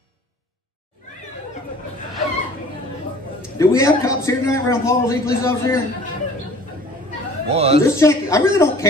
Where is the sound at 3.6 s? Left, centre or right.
Centre.